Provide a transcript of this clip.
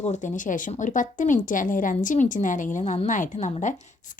കൊടുത്തതിന് ശേഷം ഒരു 10 മിനിറ്റ് അല്ലെങ്കിൽ ഒരു 5 മിനിറ്റ് നേരമെങ്കിലും നന്നായിട്ട് നമ്മുടെ